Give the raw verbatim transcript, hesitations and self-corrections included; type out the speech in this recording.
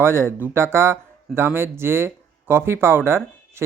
যায় দু টাকা দামের যে কফি পাউডার।